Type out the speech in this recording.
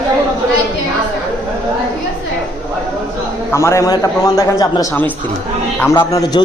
আমার এমন একটা প্রমাণ দেখান যে আপনারা স্বামী স্ত্রী। আমরা আপনাদের।